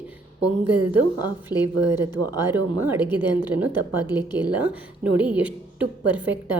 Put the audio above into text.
ಪೊಂಗಲ್ದು ಆ ಫ್ಲೇವರ್ ಅಥವಾ ಆರೋಮ ಅಡಗಿದೆ ಅಂದ್ರೂ ತಪ್ಪಾಗಲಿಕ್ಕಿಲ್ಲ. ನೋಡಿ ಎಷ್ಟು ಪರ್ಫೆಕ್ಟ್.